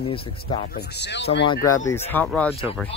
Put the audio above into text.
Music stopping. So I want to grab these hot rods over